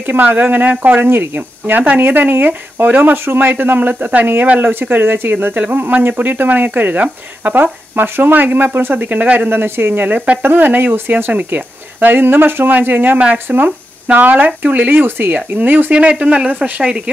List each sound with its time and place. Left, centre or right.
0.0 s speech: right
7.5 s speech: right
9.5 s speech: right
10.0 s speech: right
10.4 s speech: right
15.9 s speech: right